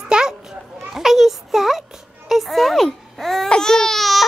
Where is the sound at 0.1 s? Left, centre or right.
Centre.